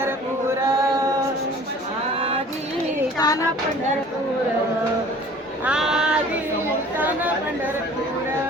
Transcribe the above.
पंढरपूर, आधी ताना पंढरपूर, आधी ताना पंढरपूर.